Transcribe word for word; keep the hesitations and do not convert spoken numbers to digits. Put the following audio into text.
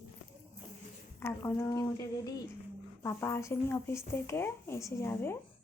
এখনও রেডি, পাপা আসেনি অফিস থেকে, এসে যাবে।